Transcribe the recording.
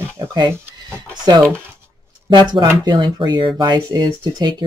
Okay, so that's what I'm feeling for your advice, is to take your